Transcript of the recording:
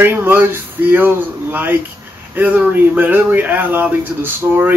Very much feels like it doesn't really matter. It doesn't really add a lot of things to the story.